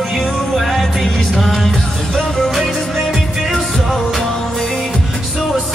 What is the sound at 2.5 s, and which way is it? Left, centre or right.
Music, centre.